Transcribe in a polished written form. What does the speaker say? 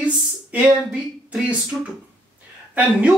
Is A and B 3:2. And new